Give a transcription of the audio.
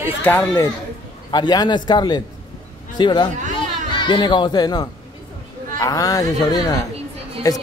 Scarlett. Ariana Scarlett. Sí, ¿verdad? Viene con usted, ¿no? Ah, su sobrina.